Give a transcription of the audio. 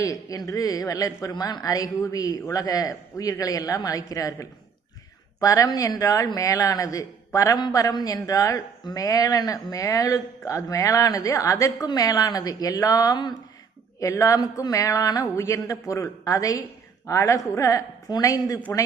என்று வள்ளற் பெருமான் அறைகூவி உலக உயிர்களை எல்லாம் அழைக்கிறார்கள். பரம் என்றால் மேலானது, பரம்பரம் என்றால் அது மேலானது, அதற்கும் மேலானது, எல்லாமுக்கும் மேலான உயர்ந்த பொருள். அதை அழகுற புனைந்து.